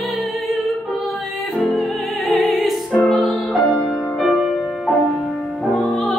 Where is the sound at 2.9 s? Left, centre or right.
Centre.